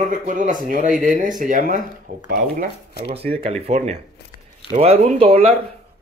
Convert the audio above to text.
No recuerdo, la señora Irene se llama, o Paula, algo así, de California. Le voy a dar $1.